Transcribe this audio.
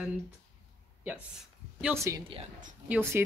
And yes, you'll see in the end. You'll see.